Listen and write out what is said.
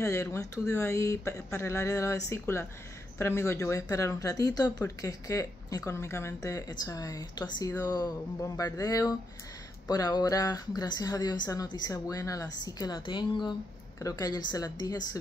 Ayer un estudio ahí para el área de la vesícula. Pero amigos, yo voy a esperar un ratito porque es que económicamente esto ha sido un bombardeo. Por ahora, gracias a Dios, esa noticia buena sí que la tengo. Creo que ayer se las dije.